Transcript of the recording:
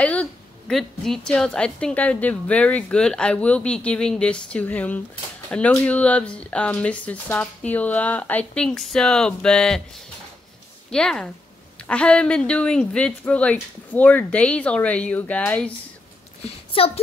I look good details. I think I did very good. I will be giving this to him. I know he loves Mr. Softee a lot. I think so, but yeah. I haven't been doing vids for like 4 days already, you guys. So.